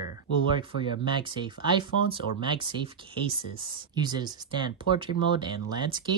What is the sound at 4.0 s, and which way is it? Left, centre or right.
Speech, centre.